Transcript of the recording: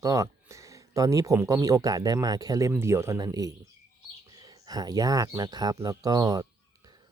ก็ ตอนนี้ผมก็มีโอกาสได้มาแค่เล่มเดียวเท่านั้นเอง หายากนะครับ แล้วก็